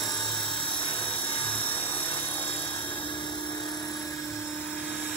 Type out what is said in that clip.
(no speech)